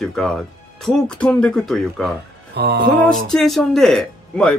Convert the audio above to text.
いうか、遠く飛んでくというか、このシチュエーションで、まあ、